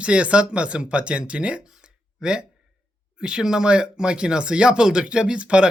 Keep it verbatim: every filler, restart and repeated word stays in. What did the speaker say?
Kimseye satmasın patentini ve ışınlama makinesi yapıldıkça biz para